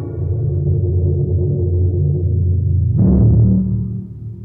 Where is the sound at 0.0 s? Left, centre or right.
Centre.